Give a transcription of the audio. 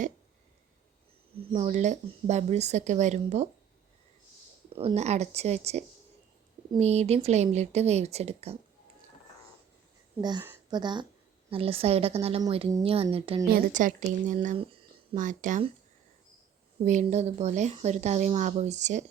മുകളിൽ ബബിൾസൊക്കെ വരുമ്പോൾ ഒന്ന് അടച്ച് വെച്ച് മീഡിയം ഫ്ലെയിമിലിട്ട് വേവിച്ചെടുക്കാം. ഇതാ ഇപ്പോൾ ഇതാ നല്ല സൈഡൊക്കെ നല്ല മൊരിഞ്ഞ് വന്നിട്ടുണ്ട്. അത് ചട്ടിയിൽ നിന്ന് മാറ്റാം. വീണ്ടും അതുപോലെ ഒരു തവി മാവൊഴിച്ച്.